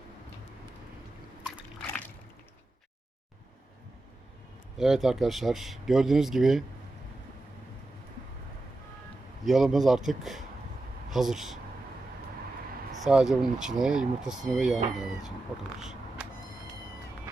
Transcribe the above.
Evet arkadaşlar, gördüğünüz gibi yalımız artık hazır. Sadece bunun içine yumurtasını ve yağını ilave edeceğim. O kadar.